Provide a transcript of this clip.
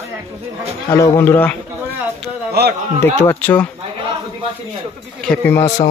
Hello বন্ধুরা, দেখতে পাচ্ছ খেপিমা।